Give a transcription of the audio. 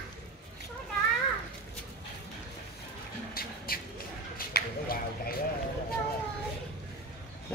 Đừng có vào chạy đó.